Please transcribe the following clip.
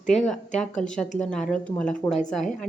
त्या कलशातलं नारळ तुम्हाला फोडायचं आहे. आणि